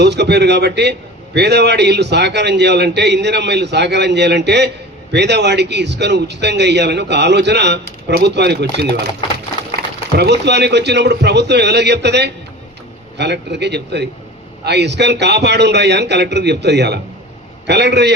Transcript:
దోసుకపోయారు. కాబట్టి పేదవాడి ఇల్లు సాకారం చేయాలంటే, ఇందిరమ్మ ఇల్లు సాకారం చేయాలంటే పేదవాడికి ఇసుకను ఉచితంగా ఇవ్వాలని ఒక ఆలోచన ప్రభుత్వానికి వచ్చింది. వాళ్ళ ప్రభుత్వానికి వచ్చినప్పుడు ప్రభుత్వం ఎవరికి చెప్తుంది? కలెక్టర్కే చెప్తుంది. ఆ ఇసుకను కాపాడు రాయ్యా అని కలెక్టర్కి చెప్తుంది. అలా కలెక్టర్.